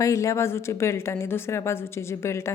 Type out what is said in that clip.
पहिल्या बाजूचे बेल्ट आणि दुसऱ्या बाजूचे जे बेल्ट.